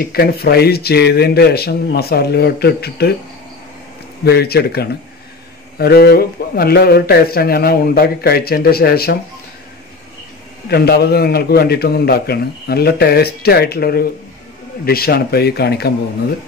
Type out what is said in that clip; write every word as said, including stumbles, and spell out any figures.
Chicken fry ചെയ്തതിന്റെ ശേഷം മസാലയിലോട്ട് ഇട്ടിട്ട് വേവിച്ചെടുക്കുകയാണ്. ഒരു നല്ല ഒരു ടേസ്റ്റാണ്. ഞാൻ ഉണ്ടാക്കി കഴിച്ചതിന്റെ ശേഷം രണ്ടാമത് നിങ്ങൾക്ക് വേണ്ടിയിട്ടൊന്ന് ഉണ്ടാക്കുകയാണ്. നല്ല ടേസ്റ്റി ആയിട്ടുള്ളൊരു ഡിഷാണ് ഇപ്പോൾ ഈ കാണിക്കാൻ പോകുന്നത്.